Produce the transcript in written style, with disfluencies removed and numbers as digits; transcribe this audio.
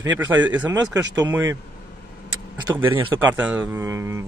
Мне пришла смс, что карта.